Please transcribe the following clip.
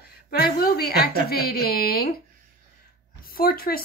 But I will be activating Fortress.